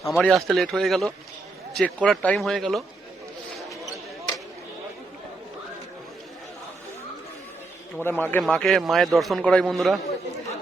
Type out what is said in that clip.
আমারই আসতে লেট হয়ে গেল, চেক করার টাইম হয়ে গেল। তোমাদের মায়ের দর্শন করাই বন্ধুরা।